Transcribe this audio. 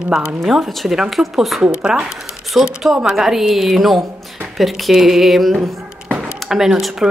Bagno, faccio vedere anche un po' sopra, sotto magari no, perché vabbè, non c'è proprio.